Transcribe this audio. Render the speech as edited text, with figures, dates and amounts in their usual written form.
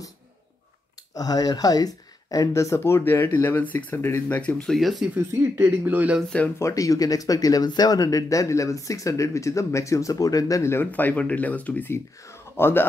Higher highs, and the support there at 11,600 is maximum. So yes, if you see it trading below 11,740, you can expect 11,700, then 11,600, which is the maximum support, and then 11,500 levels to be seen. On the